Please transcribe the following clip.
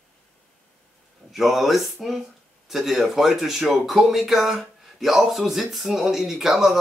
Journalisten, ZDF Heute Show, Komiker, die auch so sitzen und in die Kamera.